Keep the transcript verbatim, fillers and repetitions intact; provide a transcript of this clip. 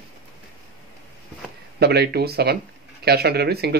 Double eight two seven. Cash on delivery single.